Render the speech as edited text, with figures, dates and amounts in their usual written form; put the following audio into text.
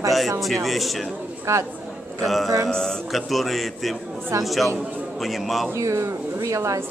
Те вещи, God confirms которые ты получал, понимал. You realize.